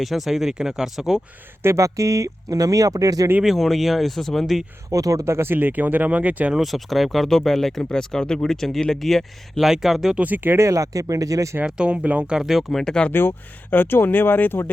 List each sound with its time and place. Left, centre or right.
0.0 s speech: centre
1.6 s speech: right
3.4 s speech: centre
4.9 s speech: right; by 6.5 s centre
6.5 s speech: centre
10.2 s speech: right
10.6 s speech: right
11.6 s speech: centre
12.4 s speech: centre
13.1 s speech: left